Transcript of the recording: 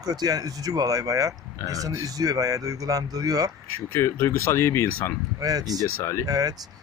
Kötü yani, üzücü bir olay bayağı. Evet. İnsanı üzüyor bayağı, duygulandırıyor. Çünkü duygusal iyi bir insan Evet. İnce Salih. Evet.